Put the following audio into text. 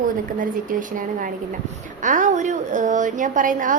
നിൽക്കുന്ന ഒരു സിറ്റുവേഷനാണ് കാണിക്കുന്നത്. ആ ഒരു ഞാൻ പറയുന്ന ആ.